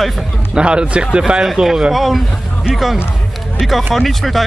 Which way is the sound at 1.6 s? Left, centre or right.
Centre.